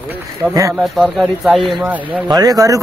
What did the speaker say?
तपाईँहरूलाई तरकारी चाहिएमा होइन। हरेक हरेक।